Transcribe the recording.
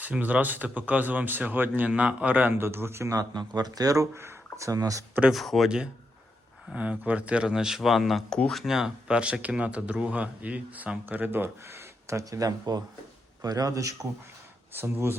Всім здравствуйте, показую вам сьогодні на оренду двокімнатну квартиру. Це у нас при вході. Квартира, значить, ванна, кухня, перша кімната, друга і сам коридор. Так, ідемо по порядочку. Санвузол.